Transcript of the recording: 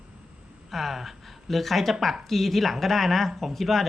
หรือใครจะปัดกีทีหลังก็ได้นะ ผมคิดว่า